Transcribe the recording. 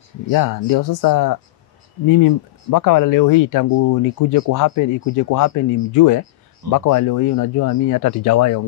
Yeah, ndio sasa mimi mpaka wa leo hii tangu nikuje kuhappen ikuje kuhappen nimjue mpaka wa leo hii, unajua mi hata tujawahi.